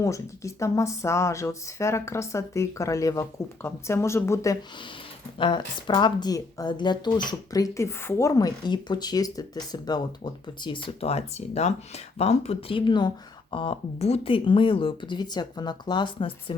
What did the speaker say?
Якісь там масажі, от сфера красоты, королева кубков. Це може бути справді для того, щоб прийти в форми і почистити себе от по цій ситуації. Да? Вам потрібно бути милою. Подивіться, як вона класна з цим.